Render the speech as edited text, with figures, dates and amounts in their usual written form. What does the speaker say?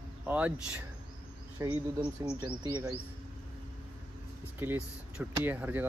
आज शहीद उधम सिंह जयंती है गाइस, इसके लिए छुट्टी है हर जगह।